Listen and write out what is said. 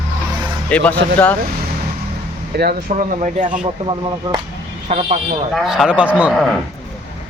এই বাচ্চাটা? এটা হচ্ছে 16 নম্বর। এটা এখন বর্তমান মনে করো 5.5 মণ হয়। 5.5 মন।